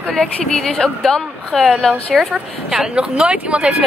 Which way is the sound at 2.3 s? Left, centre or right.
Centre.